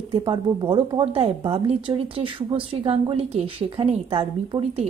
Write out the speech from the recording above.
দেখতে পারবো বড় পর্দায় বাবলির চরিত্রে শুভশ্রী গাঙ্গুলিকে, সেখানেই তার বিপরীতে।